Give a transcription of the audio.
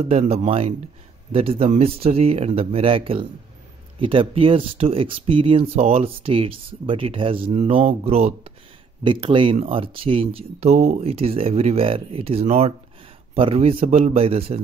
Than the mind. That is the mystery and the miracle. It appears to experience all states, but it has no growth, decline or change. Though it is everywhere, it is not pervasible by the senses.